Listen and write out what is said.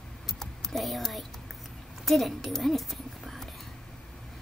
They, like, didn't do anything about it.